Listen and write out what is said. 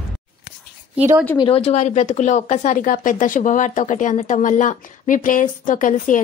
ఈరోజు మీ రోజువారీ బ్రతుకులో ఒక్కసారిగా పెద్ద శుభవార్త ఒకటి అందటం వల్ల మీ ప్రేయస్తో కలిసి.